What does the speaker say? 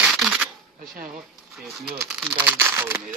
他现在也没有，应该头也没。